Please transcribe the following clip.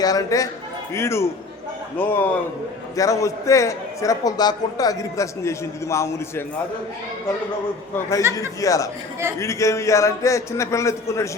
చేయాలంటే వీడు జ్వరం వస్తే సిరప్పులు దాక్కుంటా గిరి ప్రదక్షిణ చేసింది. ఇది మామూలు విషయం కాదు. ప్రైజ్ వీడికి ఇవ్వాల. వీడికి ఏమి ఇవ్వాలంటే చిన్న పిల్లలు ఎత్తుకున్నాడు.